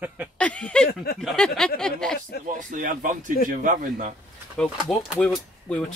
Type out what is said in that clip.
And what's the advantage of having that? Well, what we were.